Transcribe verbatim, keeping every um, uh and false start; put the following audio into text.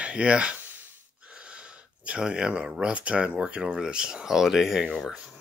Yeah. I'm telling you, I'm having a rough time working over this holiday hangover.